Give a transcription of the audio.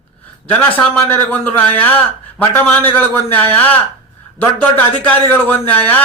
ಜನಸಾಮಾನ್ಯರಿಗೊಂದು ನ್ಯಾಯ, ಮಠಮಾನ್ಯಗಳಿಗೊಂದು ನ್ಯಾಯ, ದೊಡ್ಡ ದೊಡ್ಡ ಅಧಿಕಾರಿಗಳಿಗೊಂದು ನ್ಯಾಯ.